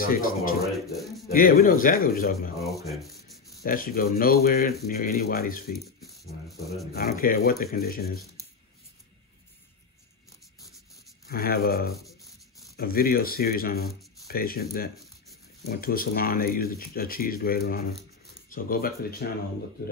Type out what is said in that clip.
I'm talking about, right? Yeah, we know exactly what you're talking about. Oh, okay. That should go nowhere near anybody's feet. I don't care what the condition is. I have a video series on a patient that went to a salon. They used a cheese grater on her. So go back to the channel and look through that.